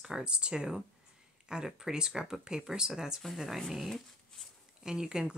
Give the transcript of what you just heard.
Cards too, out of pretty scrapbook paper. So that's one that I made. And you can